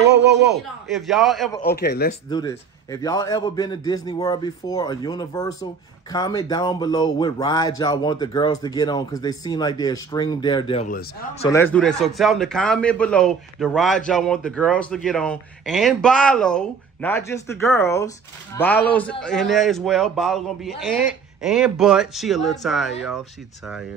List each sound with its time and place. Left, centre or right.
0.5 s a man's voice: centre
1.6 s speech: left
2.2 s speech: centre
11.5 s a man's voice: centre